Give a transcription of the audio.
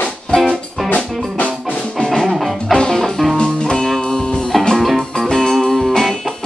(no speech)